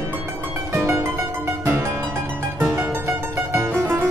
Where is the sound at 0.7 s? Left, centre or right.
Right.